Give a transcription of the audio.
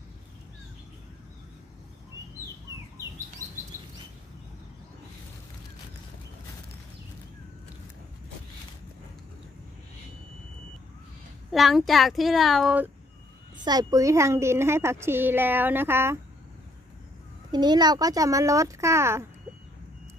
หลังจากที่เรา ใส่ปุ๋ยทางดินให้ผักชีแล้วนะคะ ทีนี้เราก็จะมาลดค่ะ